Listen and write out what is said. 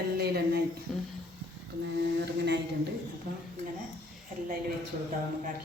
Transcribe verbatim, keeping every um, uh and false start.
എല്ലാം തന്നെ ആയി. അപ്പം നേർങ്ങനെ ആയിട്ടുണ്ട്. അപ്പം ഇങ്ങനെ എല്ലാം അതിൽ വെച്ച് കൊടുക്കാം നമുക്ക്.